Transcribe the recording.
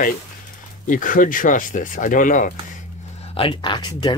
You could trust this. I don't know. I accidentally.